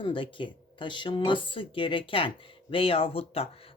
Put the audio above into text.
Taşınması gereken veyahut da